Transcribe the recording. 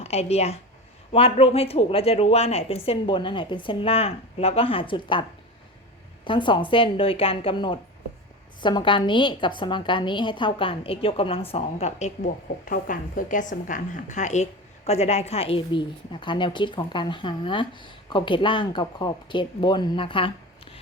ไอเดีย วาดรูปให้ถูกแล้วจะรู้ว่าไหนเป็นเส้นบนอันไหนเป็นเส้นล่าง แล้วก็หาจุดตัด ทั้งสองเส้นโดยการกำหนด สมการนี้กับสมการนี้ให้เท่ากัน x ยกกำลังสองกับ x บวก6เท่ากัน เพื่อแก้สมการหาค่า x ก็จะได้ค่า ab นะคะ แนวคิดของการหาขอบเขตล่างกับขอบเขตบนนะคะ